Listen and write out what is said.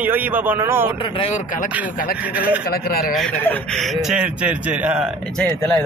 யோகி பாபா அண்ணனும் ஓட்டுற டிரைவர் கலக்கு கலக்கு கலக்கு கலக்குறாரு வேகத்தடை. சரி சரி சரி. சரி தல.